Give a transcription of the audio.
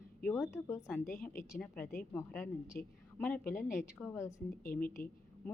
యువతకు సందేశం ఇచ్చిన ప్రదీప్ మెహ్రా నుంచి మన పిల్లలు నేర్చుకోవాల్సింది ఏమిటి?